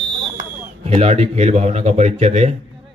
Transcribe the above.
खिलाड़ी खेल भावना का परिचय दे।